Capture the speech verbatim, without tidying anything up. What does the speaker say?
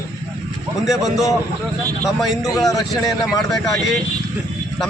ಮುಂದೆ ಬಂದು ನಮ್ಮ ಹಿಂದೂಗಳ ರಕ್ಷಣೆಯನ್ನು ಮಾಡಬೇಕಾಗಿ. ನಮ್ಮ.